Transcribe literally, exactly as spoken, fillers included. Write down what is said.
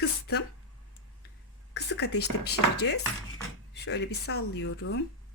Kıstım. Kısık ateşte pişireceğiz. Şöyle bir sallıyorum.